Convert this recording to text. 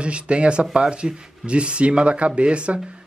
A gente tem essa parte de cima da cabeça.